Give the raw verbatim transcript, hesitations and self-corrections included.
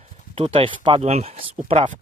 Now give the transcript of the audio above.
Tutaj wpadłem z uprawką.